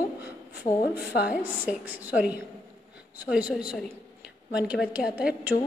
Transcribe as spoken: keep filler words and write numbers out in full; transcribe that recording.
Four five six, sorry sorry sorry sorry one के बाद क्या आता है? टू।